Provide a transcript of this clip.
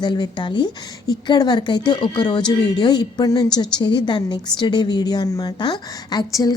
మొదలు పెట్టాలి. ఇక్కడ వరకు అయితే ఒక రోజు వీడియో, ఇప్పటి నుంచి వచ్చేది దాని next day video అనమాట. యాక్చువల్గా.